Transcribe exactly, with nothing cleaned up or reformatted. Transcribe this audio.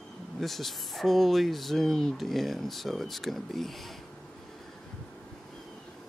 This is fully zoomed in, so it's gonna be.